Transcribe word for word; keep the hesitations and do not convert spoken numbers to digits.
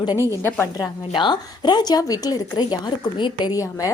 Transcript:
உடனே என்ன பண்றாங்கன்னா, ராஜா வீட்டில் இருக்கிற யாருக்குமே தெரியாம.